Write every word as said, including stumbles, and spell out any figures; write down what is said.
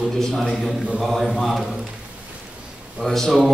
We're just not even getting the volume out of it. But I so